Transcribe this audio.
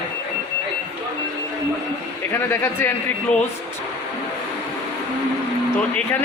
এখানে দেখাচ্ছে entry closed. তো এখানে।